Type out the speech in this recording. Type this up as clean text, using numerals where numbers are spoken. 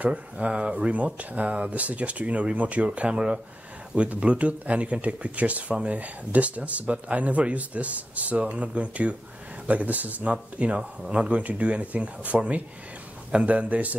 Remote. This is just to, you know, remote your camera with Bluetooth, and you can take pictures from a distance, but I never use this, so I'm not going to, like, this is not, you know, not going to do anything for me. And then there's